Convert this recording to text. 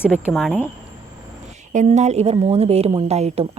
ഹെപ്സിബയ്ക്കുമാണ്. എന്നാൽ ഇവർ മൂന്ന് പേരുമുണ്ടായിട്ടും.